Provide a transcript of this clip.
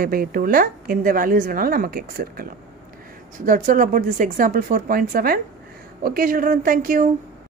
By 2ல் எந்த values வேணாலும் நமக்கு எக்ஸ் இருக்கலாம். So that's all about this example 4.7. Okay children, thank you.